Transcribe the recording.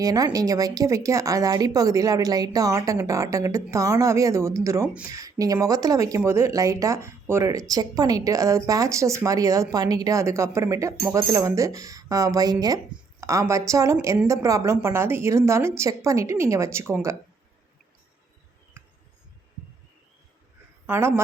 ஏன்னா நீங்கள் வைக்க வைக்க அந்த அடிப்பகுதியில் அப்படி லைட்டாக ஆட்டங்கட்டு ஆட்டங்கட்டு தானாகவே அது உதிர்ந்துடும். நீங்கள் முகத்தில் வைக்கும்போது லைட்டாக ஒரு செக் பண்ணிவிட்டு, அதாவது பேட்ச் டெஸ்ட் மாதிரி ஏதாவது பண்ணிக்கிட்டு அதுக்கப்புறமேட்டு முகத்தில் வந்து வைங்க. வச்சாலும் எந்த ப்ராப்ளமும் பண்ணாது. இருந்தாலும் செக் பண்ணிவிட்டு நீங்கள் வச்சுக்கோங்க. ஆனால்.